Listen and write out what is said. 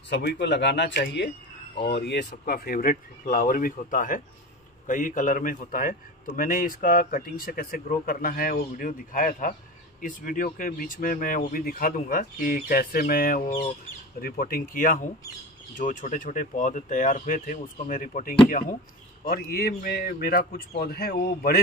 सभी को लगाना चाहिए और ये सबका फेवरेट फ्लावर भी होता है, कई कलर में होता है। तो मैंने इसका कटिंग से कैसे ग्रो करना है वो वीडियो दिखाया था। इस वीडियो के बीच में मैं वो भी दिखा दूंगा कि कैसे मैं वो रिपोर्टिंग किया हूँ। जो छोटे छोटे पौधे तैयार हुए थे उसको मैं रिपोर्टिंग किया हूँ। और ये मेरा कुछ पौधे हैं वो बड़े।